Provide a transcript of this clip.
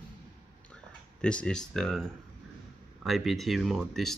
This is the IBTV mode. This